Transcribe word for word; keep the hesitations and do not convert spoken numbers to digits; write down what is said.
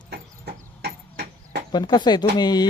पण कसं आहे तुम्ही.